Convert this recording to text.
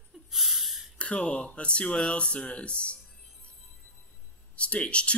Cool. Let's see what else there is. Stage